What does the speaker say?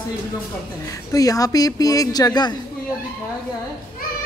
से बिलोंग करते हैं। तो यहाँ पे भी एक जगह है। इसको यह दिखाया गया है।